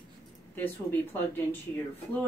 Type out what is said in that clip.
This will be plugged into your fluid.